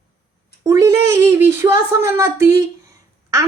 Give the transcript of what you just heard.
ഉള്ളിലെ ഈ വിശ്വാസം എന്ന തീ.